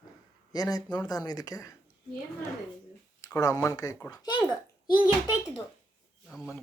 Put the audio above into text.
ಏನಾಯ್ತು ನೋಡ್ದಾನು ಇದಕ್ಕೆ? ಕೊಡು, ಅಮ್ಮನ ಕೈ ಕೊಡು. ಹಿಂಗ ಹಿಂಗ ಇರ್ತೈತಿದು. ಅಮ್ಮನ.